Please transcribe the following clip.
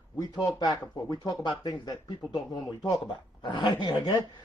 We talk back and forth. We talk about things that people don't normally talk about. All right, okay?